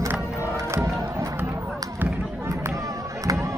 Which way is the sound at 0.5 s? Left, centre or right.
Right.